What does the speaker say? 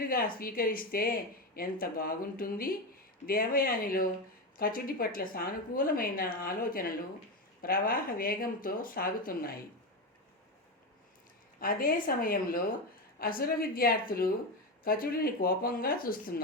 స్వీకరిస్తే ఎంత బాగుంటుంది. దేవయానిలో కచుడి పట్ల సానుకూలమైన ఆలోచనలు ప్రవాహ వేగంతో సాగుతున్నాయి. అదే సమయంలో అసుర విద్యార్థులు కచుడిని కోపంగా చూస్తున్నారు.